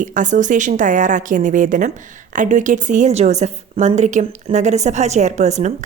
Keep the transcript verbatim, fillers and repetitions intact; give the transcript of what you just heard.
Association തയ്യാറാക്കിയ നിവേദനം advocate C L Joseph മന്ത്രിക്കും നഗരസഭാ ചെയർപേഴ്സണും.